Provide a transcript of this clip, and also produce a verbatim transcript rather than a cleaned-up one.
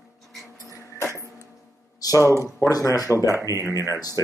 So what does national debt mean in the United States?